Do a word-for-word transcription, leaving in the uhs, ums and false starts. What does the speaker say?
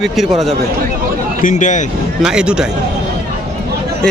বিক্রি করা যাবে? তিনটায়। না, এই দুটাই।